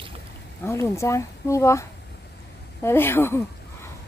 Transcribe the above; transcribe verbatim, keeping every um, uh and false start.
เอาหลุนจ้างมีบ่ เร็วๆ